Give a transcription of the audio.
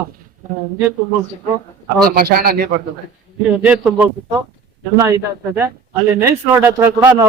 ನೀರು ತುಂಬೋಗ್ಬಿಟ್ಟು ಮಶಾಣ ನೀರ್ ಬರ್ತದೆ. ನೀರು ತುಂಬೋಗ್ಬಿಟ್ಟು ಎಲ್ಲ ಇದಾಗ್ತದೆ. ಅಲ್ಲಿ ನೈಸ್ ರೋಡ್ ಹತ್ರ ಕೂಡ ನಾವು.